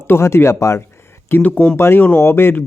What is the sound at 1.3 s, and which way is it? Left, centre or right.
Speech, left.